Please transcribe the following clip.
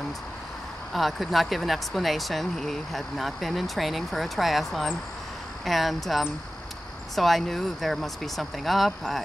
And could not give an explanation. He had not been in training for a triathlon. And so I knew there must be something up.